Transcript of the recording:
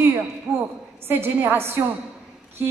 Pour cette génération.